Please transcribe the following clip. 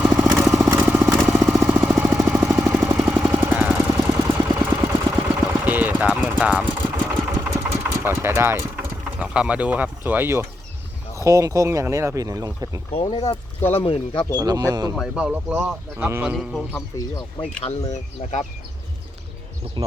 โอเค33,000พอใช้ได้ลองเข้ามาดูครับ สวยอยู่ โค้งอย่างนี้ละพี่เนี่ยลุงเพชร โค้งนี่ก็ตัวละหมื่นครับผม ตัวละหมื่น ลูกเพชรตัวใหม่เบ้าล็อกล้อนะครับ อืม ตอนนี้โค้งทำสีออกไม่ทันเลยนะครับ ลูก